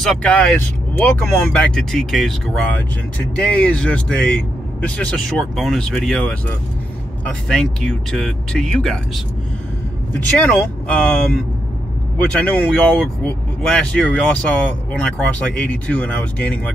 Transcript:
What's up, guys? Welcome on back to TK's Garage, and today is just a short bonus video as a thank you to you guys. The channel, which I know when we all were last year, we all saw when I crossed like 82 and I was gaining like